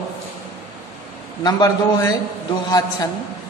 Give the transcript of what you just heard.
Number 2 है दोहा छंद।